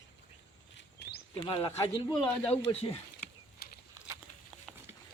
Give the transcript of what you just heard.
તે મારે લખાજીને બોલાવા જવું પડશે.